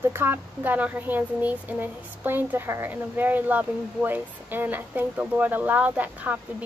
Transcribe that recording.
The cop got on her hands and knees and explained to her in a very loving voice, and I think the Lord allowed that cop to be